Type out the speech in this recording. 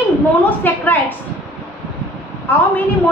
Monosaccharides? How many